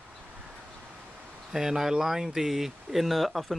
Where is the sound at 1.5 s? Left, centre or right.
Centre.